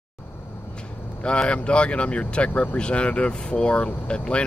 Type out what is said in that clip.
Hi, I'm Doug, and I'm your tech representative for Atlanta.